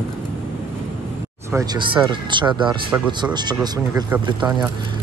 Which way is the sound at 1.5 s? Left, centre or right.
Centre.